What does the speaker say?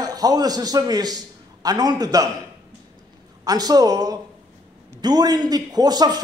How the system is unknown to them. And so, during the course of